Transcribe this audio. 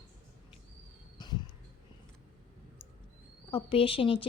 अपयश येण्याचे.